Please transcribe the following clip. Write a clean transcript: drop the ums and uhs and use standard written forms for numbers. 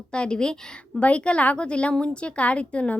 ಹೋಗ್ತಾ ಇದ್ದೀವಿ. ಬೈಕಲ್ಲಿ ಆಗೋದಿಲ್ಲ, ಮುಂಚೆ ಕಾರಿತ್ತು.